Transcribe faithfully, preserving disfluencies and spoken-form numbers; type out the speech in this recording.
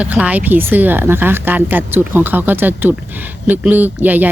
คล้ายผีเสื้อนะคะ การกัดจุดของเขาก็จะจุด ลึกๆ ใหญ่ๆ